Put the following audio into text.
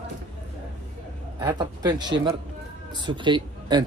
عطر Pink Shimmer Secret.